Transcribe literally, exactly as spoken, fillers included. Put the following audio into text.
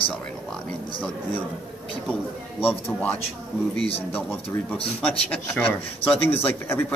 Accelerate a lot. I mean, there's no, you know, people love to watch movies and don't love to read books as much. Sure. So I think there's like every